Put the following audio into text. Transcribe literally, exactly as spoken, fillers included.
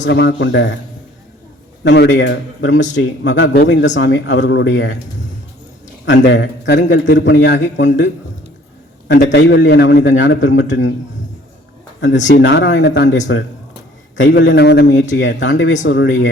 கொண்ட நம்மளுடைய பிரம்மஸ்ரீ மகா கோவிந்தசாமி அவர்களுடைய அந்த கருங்கல் திருப்பணியாகி கொண்டு அந்த கைவல்ய நவநீத ஞான பெருமற்றின் அந்த ஸ்ரீ நாராயண தாண்டேஸ்வரர் கைவல்ய நவநீதம் இயற்றிய தாண்டவேஸ்வரருடைய.